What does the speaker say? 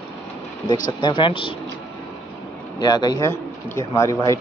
देख सकते हैं फ्रेंड्स, ये आ गई है। ये हमारी वाइट।